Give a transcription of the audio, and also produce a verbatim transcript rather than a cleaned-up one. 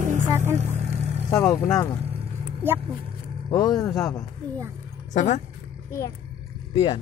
Siapa pu nama? Yapu. Oh, siapa? Iya. Siapa? Iya. Tian.